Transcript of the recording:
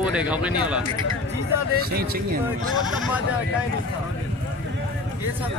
ݙیکھ، اپݨے نہیں والا۔ سئیں چنڳی ہے۔